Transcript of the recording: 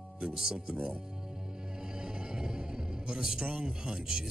There was something wrong. But a strong hunch is